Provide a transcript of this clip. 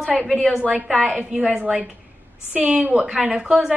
Type videos like that if you guys like seeing what kind of clothes.